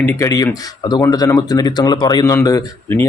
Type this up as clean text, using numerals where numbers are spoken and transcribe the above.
കഴിയും. അതുകൊണ്ട് തന്നെ മുത്തുനബി തങ്ങൾ പറയുന്നുണ്ട്, ദുനിയാ.